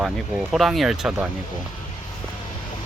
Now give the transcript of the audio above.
아니고 호랑이 열차도 아니고.